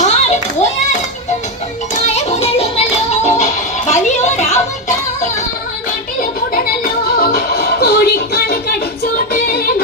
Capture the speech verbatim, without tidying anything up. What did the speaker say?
ആര് പോയാലും നായ മുരളുമല്ലോ, വലിയോരാവത്താ നാട്ടിൽ കൂടണല്ലോ, കോഴിക്കാല് കടിച്ചോട്ട്.